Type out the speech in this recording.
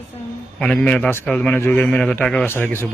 অনেক মেয়েরা তো আজকাল মানে যুগের মেয়েরা তো টাকা পয়সা কিছু।